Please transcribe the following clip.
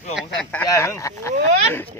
โยมสั่นยายมึง